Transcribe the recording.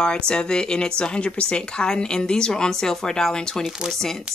Yards of it, and it's 100% cotton, and these were on sale for $1.24.